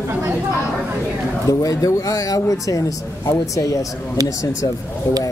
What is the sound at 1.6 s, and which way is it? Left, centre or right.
Speech, left.